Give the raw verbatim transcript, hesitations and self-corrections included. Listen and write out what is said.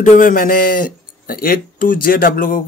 Video में मैंने eight to Z आप लोगों।